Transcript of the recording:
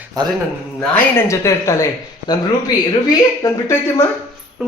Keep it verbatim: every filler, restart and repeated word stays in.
ಆದರೆ ನನ್ನ ನಾಯಿ ನನ್ನ ಜೊತೆ ಇರ್ತಾಳೆ, ನನ್ನ ರೂಬಿ. ರೂಬಿ, ನಾನು ಬಿಟ್ಟೋಯ್ತಿಮ್ಮ.